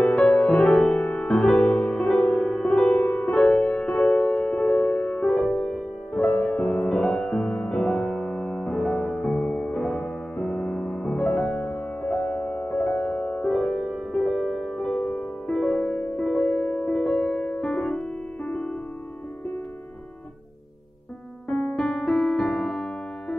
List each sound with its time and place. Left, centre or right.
0.0 s music: left
3.3 s music: centre
6.2 s music: left; by 15.0 s centre
15.0 s music: centre
18.4 s music: left
21.5 s music: centre